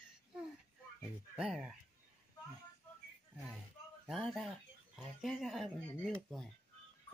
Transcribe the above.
It's better. Alright, now I think I have a new plan.